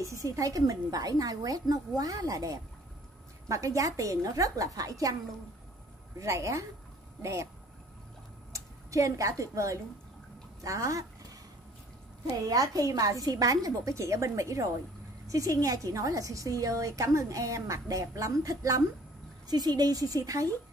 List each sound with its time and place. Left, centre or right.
0.0 s a woman's voice: right
6.1 s a woman's voice: right
8.5 s a woman's voice: right
12.3 s a woman's voice: right
19.4 s a woman's voice: right